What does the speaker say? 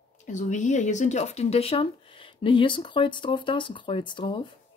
So wie hier. Hier sind ja auf den Dächern. Ne, hier ist ein Kreuz drauf, da ist ein Kreuz drauf.